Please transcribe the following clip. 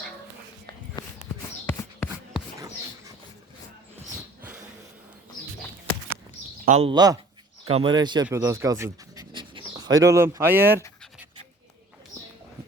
Allah! Kamera işi yapıyordu az kalsın. Hayır oğlum, hayır.